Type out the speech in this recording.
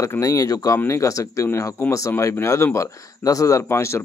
नहीं है, जो काम नहीं कर सकते, उन्हें हुकूमत सहमाही बुनियादों पर 10,500।